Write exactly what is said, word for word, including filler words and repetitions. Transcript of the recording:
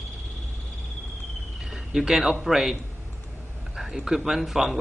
You can operate equipment from.